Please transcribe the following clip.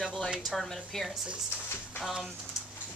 tournament appearances.